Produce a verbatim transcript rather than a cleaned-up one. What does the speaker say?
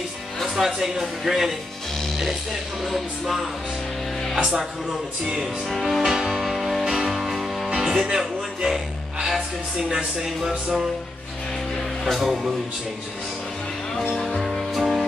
I start taking her for granted. And instead of coming home to smiles, I start coming home to tears. And then that one day, I ask her to sing that same love song, her whole mood changes.